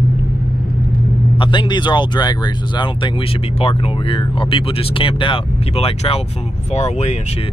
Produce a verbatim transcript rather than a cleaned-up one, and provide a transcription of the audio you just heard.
I think these are all drag racers. I don't think we should be parking over here. Or people just camped out. People like travel from far away and shit.